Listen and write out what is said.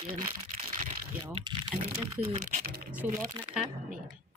เยอะนะคะ เดี๋ยวอันนี้ก็คือ ชูรสนะคะนี่